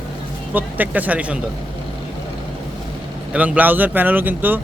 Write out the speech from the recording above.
প্রত্যেকটা শাড়ি সুন্দর এবং ব্লাউজের প্যানেলও কিন্তু।